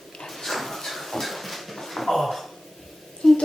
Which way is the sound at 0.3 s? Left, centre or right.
Centre.